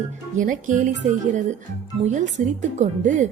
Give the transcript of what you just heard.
என கேலி செய்கிறது. முயல் சிரித்துக்கொண்டு,